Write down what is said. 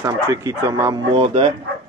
Samczyki, co mam młode.